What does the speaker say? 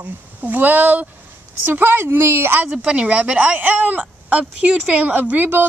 Well, surprisingly, as a bunny rabbit, I am a huge fan of Rebo.